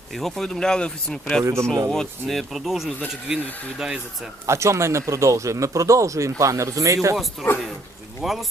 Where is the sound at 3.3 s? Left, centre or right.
Centre.